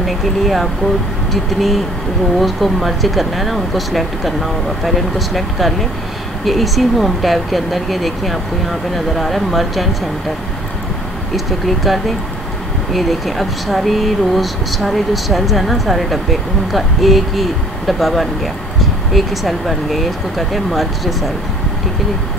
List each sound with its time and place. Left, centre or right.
0.0 s speech: centre
11.3 s speech: centre